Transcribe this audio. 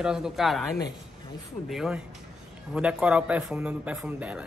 Cheirosa do caralho, man. Aí fudeu, hein. Vou decorar o perfume, o nome do perfume dela.